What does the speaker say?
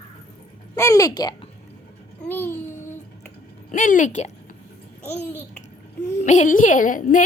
നെല്ലിക്ക. നെല്ലിക്ക. മെല്ലിയല്ല.